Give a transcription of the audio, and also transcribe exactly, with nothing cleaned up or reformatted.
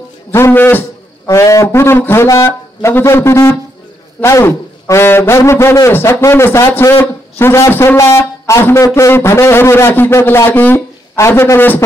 जुन yes बुदुन खोला लघुजल पीडितलाई गर्नुपर्ने सक्ने साथ सहयोग, सुझाव, सल्लाह, आफ्नो केही भनाइहरू राखिनको लागि आजको यस।